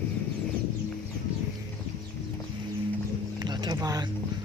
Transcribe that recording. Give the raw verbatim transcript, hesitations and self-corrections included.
เราจะมา